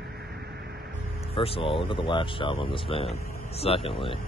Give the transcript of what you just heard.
First of all, look at the wax job on this van. Secondly,